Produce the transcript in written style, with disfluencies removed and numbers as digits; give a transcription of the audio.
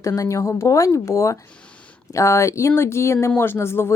На нього бронь, бо іноді не можна зловити.